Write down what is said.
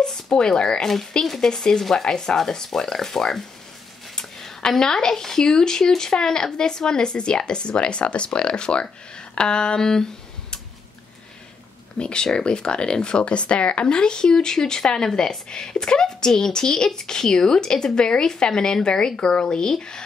Spoiler, and I think this is what I saw the spoiler for. I'm not a huge, huge fan of this one. This is what I saw the spoiler for. Make sure we've got it in focus there. I'm not a huge, huge fan of this. It's kind of dainty. It's cute. It's very feminine, very girly.